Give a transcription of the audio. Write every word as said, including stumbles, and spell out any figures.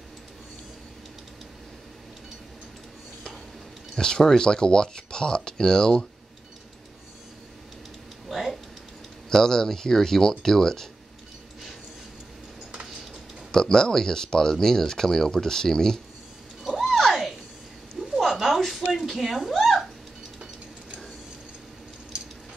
I swear he's like a watched pot, you know? What? Now that I'm here, he won't do it. But Maui has spotted me and is coming over to see me. Hi! You bought Maui's friend camera?